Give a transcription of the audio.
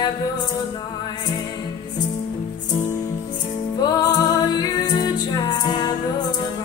Travel on, for you travel.